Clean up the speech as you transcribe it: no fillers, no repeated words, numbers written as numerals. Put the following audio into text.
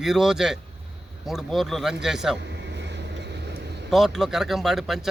ఈరోజే 3 బోర్లు రన్ చేశాం. టోటల్ కరకంబాడి.